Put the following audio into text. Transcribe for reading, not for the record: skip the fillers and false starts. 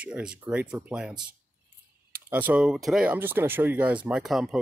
Is great for plants. So today I'm just going to show you guys my compost.